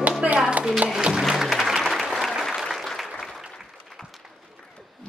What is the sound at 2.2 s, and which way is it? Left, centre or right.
Applause, centre.